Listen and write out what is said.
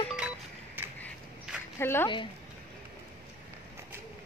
Hello.